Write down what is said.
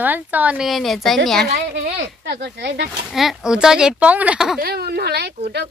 Cho nữa nè, cho nè. Ủa cho dây bông đâu.